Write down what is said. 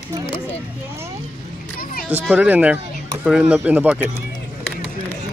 What is it? Just put it in there. Put it in the bucket.